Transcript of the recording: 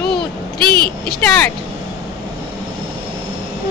2, 3, start.